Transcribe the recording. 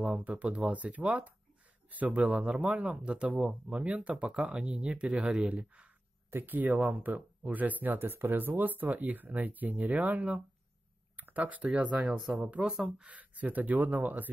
Лампы по 20 Ватт. Все было нормально до того момента, пока они не перегорели. Такие лампы уже сняты с производства, их найти нереально. Так что я занялся вопросом светодиодного освещения.